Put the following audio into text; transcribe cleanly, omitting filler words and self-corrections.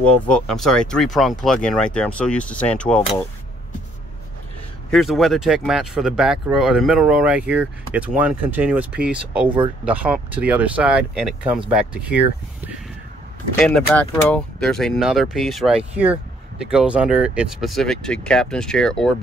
12 volt, I'm sorry, 3-prong plug-in right there. I'm so used to saying 12 volt. Here's the WeatherTech mats for the back row, or the middle row right here. It's one continuous piece over the hump to the other side, and it comes back to here. In the back row, there's another piece right here that goes under. It's specific to captain's chair or